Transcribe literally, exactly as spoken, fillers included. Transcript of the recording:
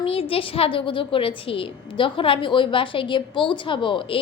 আমি যে সাজুগুজু করেছি, যখন আমি ওই বাসায় গিয়ে পৌঁছাবো।